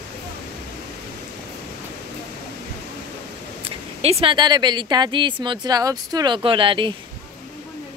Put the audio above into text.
ის მატარებელი დადის, მოძრაობს თუ როგორ არის?